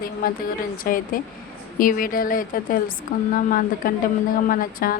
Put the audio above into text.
దిగుమతి గురించి అయితే ఈ వీడియోలో అయితే తెలుసుకుందాం. అందుకంటే ముందుగా మన ఛానల్.